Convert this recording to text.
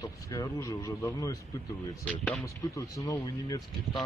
Оружие уже давно испытывается. Там испытывается новый немецкий танк.